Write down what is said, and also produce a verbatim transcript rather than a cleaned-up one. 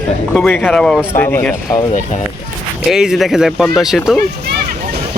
খুবই খারাপ অবস্থা এদিকে। এই যে দেখা যায় পদ্মা সেতু।